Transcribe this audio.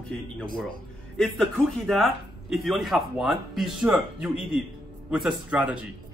Cookie in the world. It's the cookie that if you only have one, be sure you eat it with a strategy.